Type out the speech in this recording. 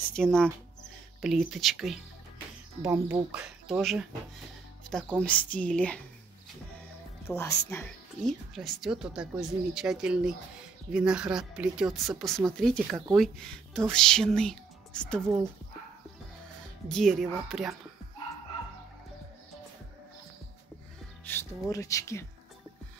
Стена плиточкой. Бамбук тоже в таком стиле. Классно. И растет вот такой замечательный виноград, плетется. Посмотрите, какой толщины ствол. Дерево прям. Шторочки.